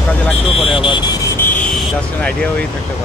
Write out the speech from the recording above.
কাজে লাগতেও পারে, আবার just an idea হয়েই থাকতে পারে।